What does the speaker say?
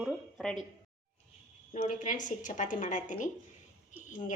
Ready. ನೋಡಿ friends, ಈಗ ಚಪಾತಿ ಮಾಡತ್ತೀನಿ. ಹಿಂಗೆ.